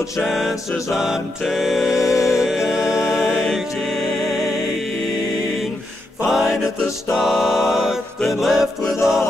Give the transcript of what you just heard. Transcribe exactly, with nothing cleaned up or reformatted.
Chances I'm taking. Fine at the start, then left with a